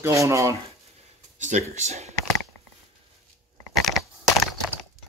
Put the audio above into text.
Going on? Stickers.